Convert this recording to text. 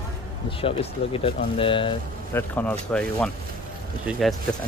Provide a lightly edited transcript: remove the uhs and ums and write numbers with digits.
The shop is located on the Red Corner Soi 1. If you guys just